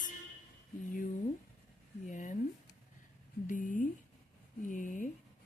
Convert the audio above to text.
U N D A.